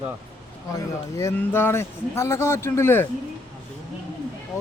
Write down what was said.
അയ്യോ, എന്താണ്, നല്ല കാറ്റുണ്ടല്ലേ?